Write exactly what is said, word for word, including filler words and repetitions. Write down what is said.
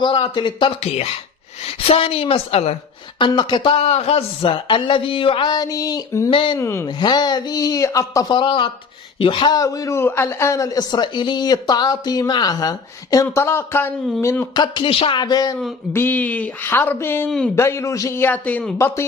للتلقيح. ثاني مسألة، أن قطاع غزة الذي يعاني من هذه الطفرات يحاول الآن الإسرائيلي التعاطي معها انطلاقا من قتل شعب بحرب بيولوجية بطيئة.